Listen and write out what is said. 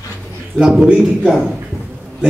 La política, la